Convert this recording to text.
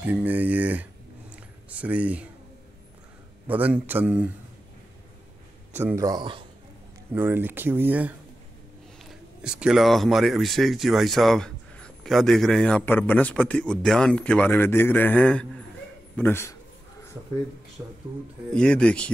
में ये श्री बदन चंद्रा इन्होंने लिखी हुई है। इसके अलावा हमारे अभिषेक जी भाई साहब क्या देख रहे हैं यहाँ पर? वनस्पति उद्यान के बारे में देख रहे हैं। सफेद शहतूत है। ये देखिए।